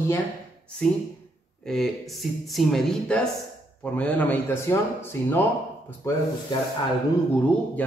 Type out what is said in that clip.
Guía, ¿sí? Si meditas por medio de la meditación, si no, pues puedes buscar a algún gurú, ya